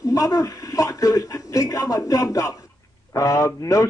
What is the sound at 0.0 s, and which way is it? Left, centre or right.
A man's voice, left.